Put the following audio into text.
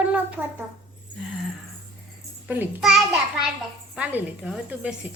Photo. હા, પલી ગયો. પાડા પાડા. પાલી લીધો, હવે તું બેસી.